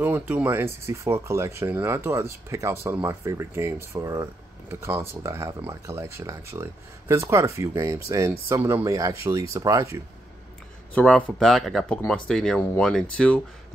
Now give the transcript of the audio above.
Going through my N64 collection, and I thought I'd just pick out some of my favorite games for the console that I have in my collection, actually. Because it's quite a few games, and some of them may actually surprise you. So right off the back, I got Pokemon Stadium 1 and 2.